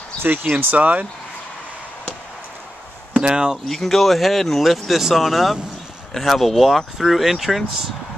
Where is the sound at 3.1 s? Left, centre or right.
Centre.